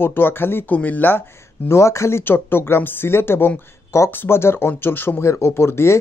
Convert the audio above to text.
পটুয়াখালী, কুমিল্লা, নোয়াখালী, চট্টগ্রাম, সিলেট এবং কক্সবাজার অঞ্চলসমূহের ওপর দিয়ে।